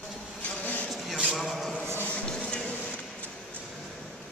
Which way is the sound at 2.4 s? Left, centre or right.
Left.